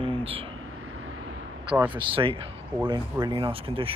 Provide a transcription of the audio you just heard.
And driver's seat, all in really nice condition.